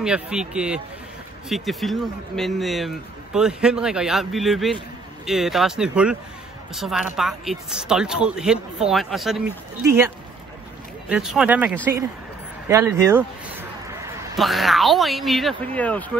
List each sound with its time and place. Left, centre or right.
0.0 s speech: centre